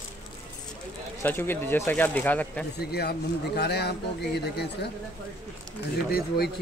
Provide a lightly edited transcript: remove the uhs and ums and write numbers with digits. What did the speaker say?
सचू की जैसा कि आप दिखा सकते हैं, जैसे कि आप हम दिखा रहे हैं आपको कि ये देखें इसका as it is वही।